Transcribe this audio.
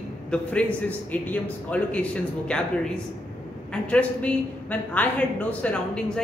The phrases, idioms, collocations, vocabularies. And trust me, when I had no surroundings, I